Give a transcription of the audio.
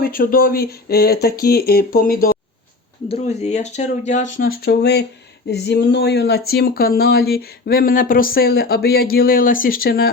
Чудові такі помідори. Друзі, я щиро вдячна, що ви зі мною на цім каналі. Ви мене просили, аби я ділилася ще на.